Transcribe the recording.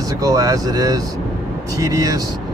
Physical as it is tedious.